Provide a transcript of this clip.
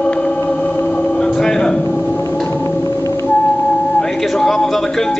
Dan drijve. Ein kier zo rap es dat geer kunt.